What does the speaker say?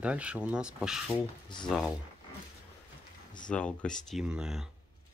Дальше у нас пошел зал. Зал, гостиная.